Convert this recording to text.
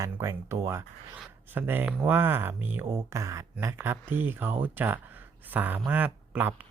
แกว่งตัว แสดงว่ามีโอกาสนะครับที่เขาจะสามารถปรับ